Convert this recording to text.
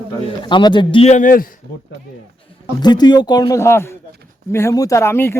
আমাদের ডিএম এর দ্বিতীয় কর্ণধার মেহমুদ আর আমি।